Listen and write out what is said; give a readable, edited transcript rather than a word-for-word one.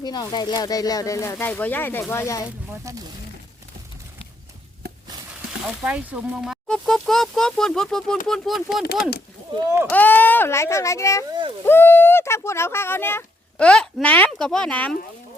พี่น้องได้แล้วได้แล้วได้แล้วได้บ่ยายได้บ่ยาย บ่ท่านเห็น เอาไฟสุมลงมา กุบกุบกุบกุบพุ่นพุ่นพุ่นพุ่นพุ่นพุ่นพุ่นพุ่น โอ้ไหลทางไหลกันเลยอู้ทางพุ่นเอาข้างเอาเนี่ยเออน้ำก็พ่อน้ำ